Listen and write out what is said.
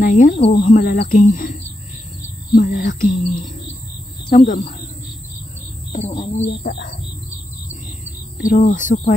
Na yan o malalaking langgam. Parang ano yata. Pero so far.